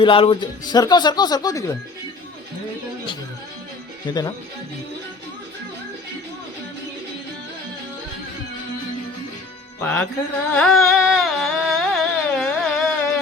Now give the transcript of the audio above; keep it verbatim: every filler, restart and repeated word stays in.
लाल सरकव सरकव सरकव तिकडं येते ना. पाखरा.